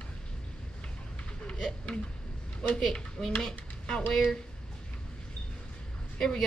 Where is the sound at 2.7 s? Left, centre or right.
Centre.